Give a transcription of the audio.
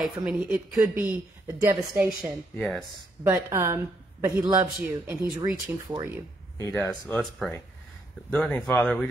I mean, it could be devastation. Yes. But he loves you and he's reaching for you. He does. Let's pray. Dear Heavenly Father, we